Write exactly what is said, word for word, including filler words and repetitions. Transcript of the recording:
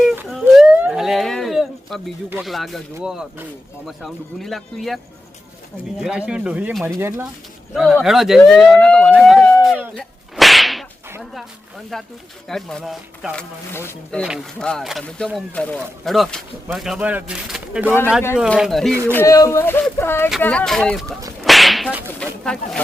અલે એ, પણ બીજું કોક લાગે, જુઓ પેલું આમાં સાઉન્ડ ઊભું નહીં લાગતું યાર. ડીજે રાખ્યું ને ડોહી મરી જાય એટલે. હેડો જઈ જઈ આને તો આને લે, બંધ થા, બંધ થા તું. હેડ. મને કાળું મને બહુ ચિંતા. એ ઉભા, તમે ચમ આમ કરો? હેડો. મને ખબર હતી એ ડોહ ના જીવો. નહીં એવું. લે, એ, બંધ થા, બંધ થા.